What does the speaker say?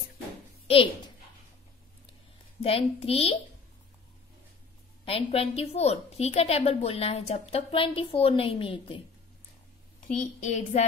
8. Then 3 and 24. 3 का table बोलना है जब तक 24 नहीं मिलते। 3 8 ज़ा।